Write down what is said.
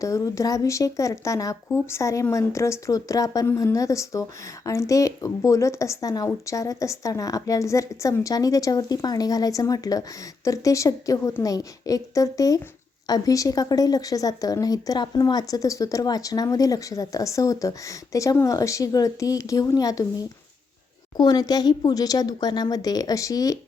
रुद्राभिषेक करताना खूप सारे मंत्र स्तोत्र आपण म्हणत असतो आणि ते बोलत असताना, उच्चारत असताना आपल्याला जर चमच्याने त्याच्यावरती पाणी घालायचं म्हटलं तर ते शक्य होत नाही. एकतर ते अभिषेकाकडे लक्ष जातं, नाहीतर आपण वाचत असतो तर वाचनामध्ये लक्ष जातं, असं होतं. त्याच्यामुळं अशी गळती घेऊन या तुम्ही. कोणत्याही पूजेच्या दुकानामध्ये अशी.